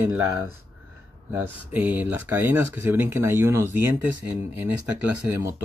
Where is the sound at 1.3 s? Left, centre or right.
Centre.